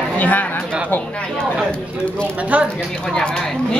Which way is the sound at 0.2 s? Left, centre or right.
Left.